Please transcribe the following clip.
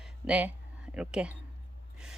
네, 이렇게.